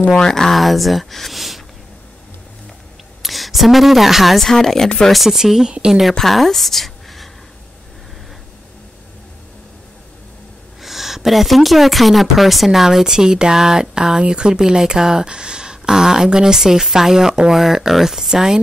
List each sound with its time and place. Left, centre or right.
0.1 s speech: centre
3.2 s speech: centre
5.1 s a woman's voice: centre
6.1 s a woman's voice: centre
10.8 s speech: centre